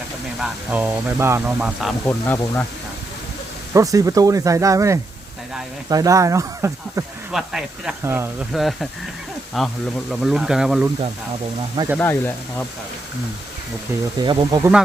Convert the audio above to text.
แล้วก็แม่บ้าน อ๋อแม่บ้านเนาะมาสามคนนะครับผมนะ รถสี่ประตูนี่ใส่ได้ไหมเนี่ย ใส่ได้ไหม ใส่ได้เนาะ ว่าใส่ไม่ได้ เออก็ได้เอาเรามาลุ้นกันครับมาลุ้นกันนะครับผมนะน่าจะได้อยู่แหละนะครับ โอเคโอเคครับผมขอบคุณมาก